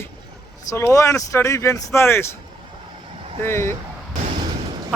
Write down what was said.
Slow and steady wins the race. تے۔